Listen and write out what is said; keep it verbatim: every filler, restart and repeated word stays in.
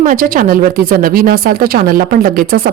माझ्या चॅनलवरती जर नवीन असाल तर चॅनलला पण लगेच.